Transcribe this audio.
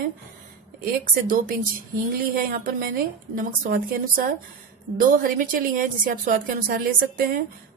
1 से 2 पिंच हींग ली है यहाँ पर मैंने, नमक स्वाद के अनुसार। 2 हरी मिर्ची ली है जिसे आप स्वाद के अनुसार ले सकते हैं।